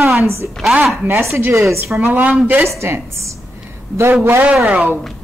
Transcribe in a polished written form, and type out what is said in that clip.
Messages from a long distance. The World.